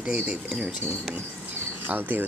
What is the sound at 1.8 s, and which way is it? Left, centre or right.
Speech, right.